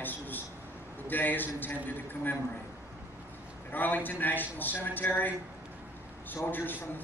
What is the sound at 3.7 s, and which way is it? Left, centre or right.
A man's voice, left.